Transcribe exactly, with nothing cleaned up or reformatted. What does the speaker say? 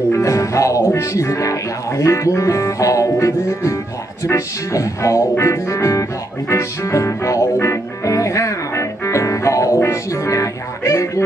كلشي هنايا يقول تمشي وتجي، كلشي هنايا.